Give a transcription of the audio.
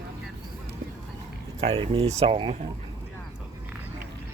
ไก่มีสองฮะ